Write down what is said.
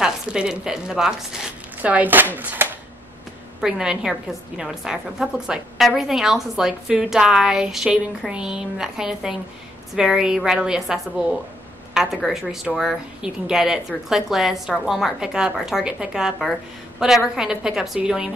Cups, but they didn't fit in the box, so I didn't bring them in here because you know what a styrofoam cup looks like. Everything else is like food dye, shaving cream, that kind of thing. It's very readily accessible at the grocery store. You can get it through ClickList or Walmart pickup or Target pickup or whatever kind of pickup, so you don't even